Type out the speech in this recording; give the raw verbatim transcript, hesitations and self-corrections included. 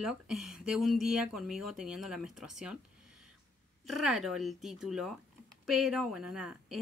De un día conmigo teniendo la menstruación. Raro el título, pero bueno, nada.